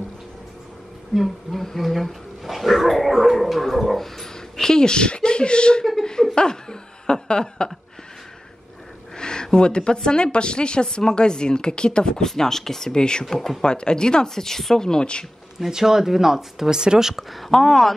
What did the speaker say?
Ням-ням-ням-ням. Киш, киш. Вот, и пацаны пошли сейчас в магазин. Какие-то вкусняшки себе еще покупать. 11 часов ночи. Начало 12-го. Сережка. А,